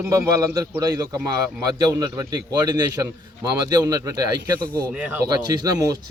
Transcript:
కుటుంబం వాళ్ళందరికీ కూడా ఇది ఒక మా మధ్య ఉన్నటువంటి కోఆర్డినేషన్, మా మధ్య ఉన్నటువంటి ఐక్యతకు ఒక చిహ్నము.